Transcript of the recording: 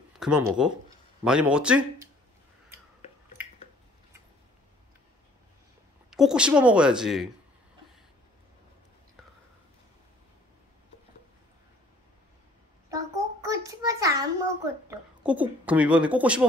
그만 먹어. 많이 먹었지? 꼭꼭 씹어 먹어야지. 나 꼭꼭 씹어서 안 먹었어. 꼭꼭, 그럼 이번에 꼭꼭 씹어.